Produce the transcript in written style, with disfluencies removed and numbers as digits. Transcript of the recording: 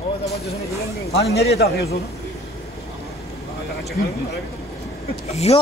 Hava tabancasını kullanmıyor. Hani nereye takıyoruz onu? Yok.